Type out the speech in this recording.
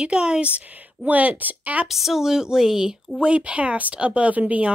You guys went absolutely way past above and beyond.